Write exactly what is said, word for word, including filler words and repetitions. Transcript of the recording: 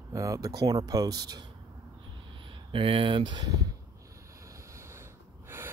Uh, the corner post. And